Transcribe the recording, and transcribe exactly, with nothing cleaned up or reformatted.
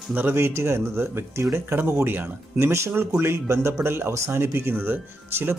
നിറവേറ്റുക എന്നത് വ്യക്തിയുടെ കടമ കൂടിയാണ്. നിമിഷങ്ങൾക്കുള്ളിൽ ബന്ധപ്പെടൽ അവസാനിപ്പിക്കുന്നത് ചില.